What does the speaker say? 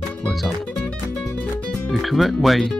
for example. The correct way